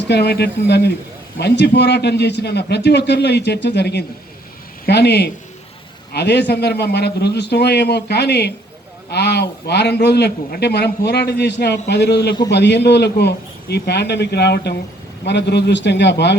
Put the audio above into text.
పరిష్కారం అయ్యేటట్టుందని మంచి పోరాటం చేసిన ప్రతి ఒక్కరిలో ఈ చర్చ జరిగింది. కానీ అదే సందర్భం మన దురదృష్టమో ఏమో కానీ ఆ వారం రోజులకు, అంటే మనం పోరాటం చేసిన 10 రోజులకు 15 రోజులకు ఈ పాండమిక్ రావటం మన దురదృష్టంగా.